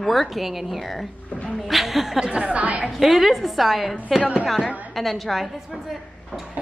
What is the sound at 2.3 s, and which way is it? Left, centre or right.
Speech, right.